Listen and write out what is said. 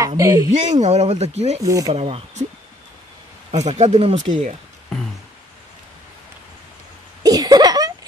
Muy bien, ahora falta aquí, ve, luego para abajo, ¿sí? Hasta acá tenemos que llegar.